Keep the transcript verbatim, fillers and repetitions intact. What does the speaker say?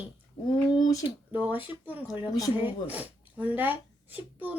오십, 너가 십 분 걸렸다 해. 오십오 분. 근데 십 분.